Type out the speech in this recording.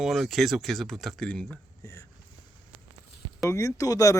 응원을 계속해서 부탁드립니다. 예. 여긴 또 다른.